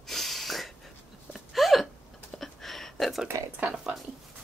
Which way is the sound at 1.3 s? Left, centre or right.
Centre.